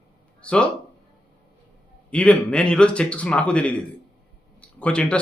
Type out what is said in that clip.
So even నేను ఈరోజు check చేసుకుని నాకు తెలియదు ఇది. కొంచెం ఇంట్రెస్ట్.